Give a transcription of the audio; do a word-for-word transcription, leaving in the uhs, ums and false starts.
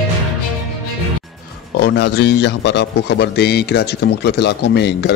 और नाजरीन, यहाँ पर आपको खबर दें, कराची के मुख्तलिफ इलाकों में।